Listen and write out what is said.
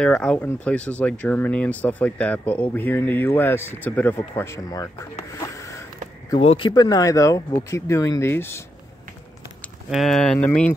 They're out in places like Germany and stuff like that, but over here in the US, it's a bit of a question mark. We'll keep an eye though. We'll keep doing these. And in the meantime,